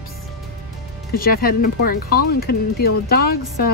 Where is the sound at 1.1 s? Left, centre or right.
Left.